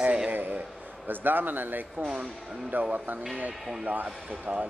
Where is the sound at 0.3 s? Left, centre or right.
Right.